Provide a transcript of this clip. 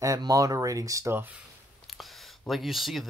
at moderating stuff. Like you see.